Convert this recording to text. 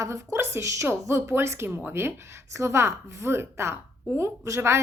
А ви в курсі, що в польській мові слова "в" та "у" вживаються?